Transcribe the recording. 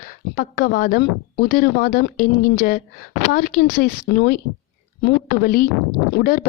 பக்கவாதம், உதறுவாதம் என்கின்ற பார்க்கின்சன்ஸ் நோய், மூட்டுவலி, உடற்ப.